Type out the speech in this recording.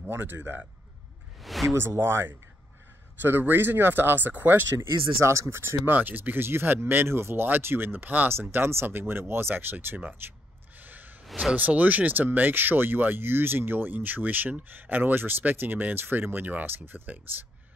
Want to do that. He was lying. So the reason you have to ask the question, is this asking for too much, is because you've had men who have lied to you in the past and done something when it was actually too much. So the solution is to make sure you are using your intuition and always respecting a man's freedom when you're asking for things.